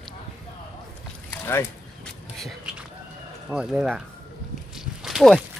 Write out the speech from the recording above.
Đây. Rồi bê vào. Ui.